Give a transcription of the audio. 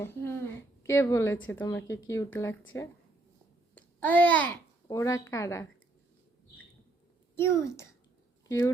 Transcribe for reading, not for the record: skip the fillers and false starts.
কে বলেছে তোমাকে কিউট লাগছে? ওরা। ওরা কারা? কিউট। কিউট।